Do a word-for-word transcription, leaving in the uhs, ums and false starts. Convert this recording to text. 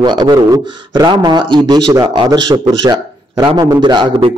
ಅವರು, ರಾಮ ಈ ದೇಶದ ಆದರ್ಶ ಪುರುಷ, ರಾಮ ಮಂದಿರ ಆಗಬೇಕು.